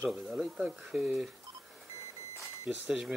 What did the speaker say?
Ale i tak jesteśmy.